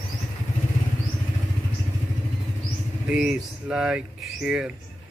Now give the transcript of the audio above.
Please like, share.